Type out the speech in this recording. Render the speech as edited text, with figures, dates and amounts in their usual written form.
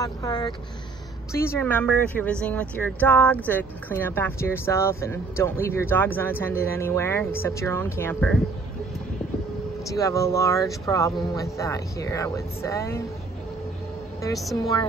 Park. Please remember, if you're visiting with your dog, to clean up after yourself and don't leave your dogs unattended anywhere except your own camper. Do have a large problem with that here, I would say. There's some more.